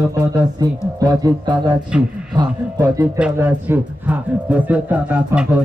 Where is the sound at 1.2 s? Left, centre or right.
Centre.